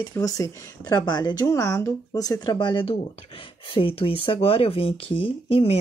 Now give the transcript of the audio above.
Que você trabalha de um lado, você trabalha do outro. Feito isso agora, eu venho aqui, emendo.